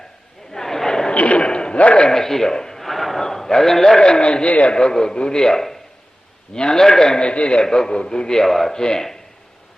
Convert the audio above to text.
လက်ကင်မရှိတော့ဒါဖြင့်လက်ကင်မရှိတဲ့ပုဂ္ဂိုလ်ဒုတိယဉာဏ်လက်ကင်မရှိတဲ့ပုဂ္ဂိုလ်ဒုတိယပါဖြင့်။